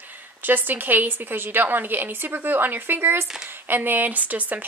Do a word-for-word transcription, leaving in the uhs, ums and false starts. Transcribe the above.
just in case, because you don't want to get any super glue on your fingers. And then just some